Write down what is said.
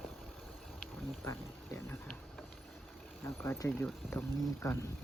คนปั่นเดี๋ยวนะคะ เราก็จะหยุดตรงนี้ก่อน